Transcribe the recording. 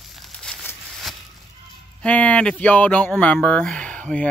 And if y'all don't remember, we